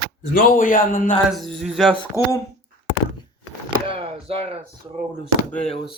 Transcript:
Знову я на зв'язку. Я зараз роблю собі ось.